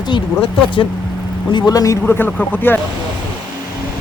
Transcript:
ইট গুঁড়ো দেখতে পাচ্ছেন, উনি বললেন ইট গুঁড়ো খেলে ক্ষতি হয়।